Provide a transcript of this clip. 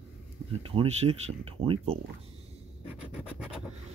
26 and 24.